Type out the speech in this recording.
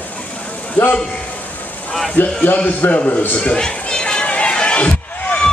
Y'all just bear with us, okay?